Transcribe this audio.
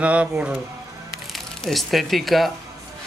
Nada por estética.